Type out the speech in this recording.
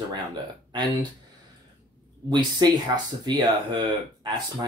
Around her. And we see how severe her asthma